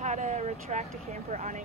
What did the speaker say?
How to retract a camper awning.